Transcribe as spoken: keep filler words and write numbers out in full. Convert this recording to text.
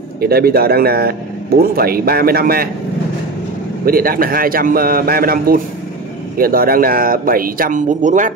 Thì đây bây giờ đang là bốn phẩy ba mươi lăm A với điện áp là hai trăm ba mươi lăm vôn. Hiện giờ đang là bảy trăm bốn mươi bốn oát.